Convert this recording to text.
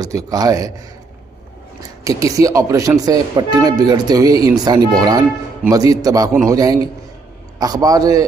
करते हुए कहा है कि किसी ऑपरेशन से पट्टी में बिगड़ते हुए इंसानी बहरान मज़ीद तबाहकुन हो जाएंगे। अखबार।